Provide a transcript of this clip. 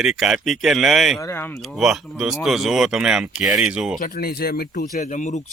કેરી કાપી કે નહીં? અરે આમ જો. વાહ દોસ્તો, જુઓ તમે આમ કેરી જુઓ. ચટણી છે, મીઠું છે, જમરૂક.